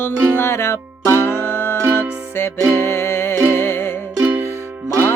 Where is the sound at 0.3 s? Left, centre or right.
Left.